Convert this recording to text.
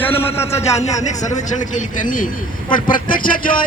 जनमताचं ज्यांनी अनेक सर्वेक्षण केली त्यांनी, पण प्रत्यक्षात जेव्हा.